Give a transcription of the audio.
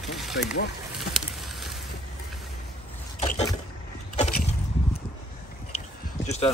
Big one. Just don't